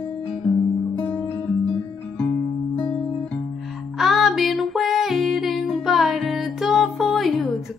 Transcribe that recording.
I've been waiting by the door for you to